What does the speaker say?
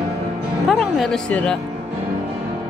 Parang meron sira.